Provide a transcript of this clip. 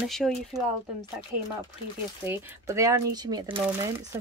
I'll show you a few albums that came out previously, but they are new to me at the moment, so.